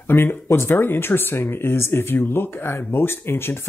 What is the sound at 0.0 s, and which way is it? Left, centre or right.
Speech, left.